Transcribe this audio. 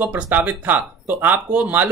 प्रस्तावित था। तो आपको मालूम।